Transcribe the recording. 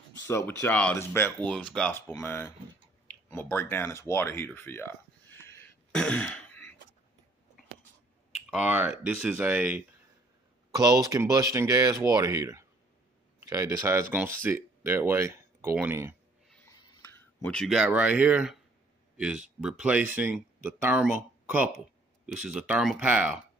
What's up with y'all? This Backwoods Gospel, man. I'm gonna break down this water heater for y'all. All right, this is a closed combustion gas water heater. Okay, this how it's gonna sit that way going in. What you got right here is replacing the thermocouple. This is a thermopile.